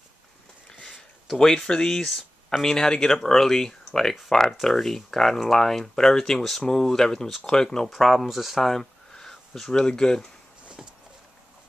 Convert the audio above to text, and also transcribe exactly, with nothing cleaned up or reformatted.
The wait for these, I mean, I had to get up early, like five thirty, got in line, but everything was smooth, everything was quick, no problems this time. It was really good.